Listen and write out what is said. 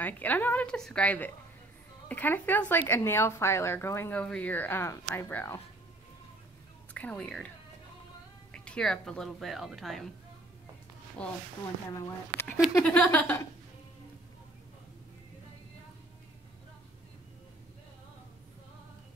I don't know how to describe it. It kind of feels like a nail filer going over your eyebrow. It's kind of weird. I tear up a little bit all the time. Well, the one time I went.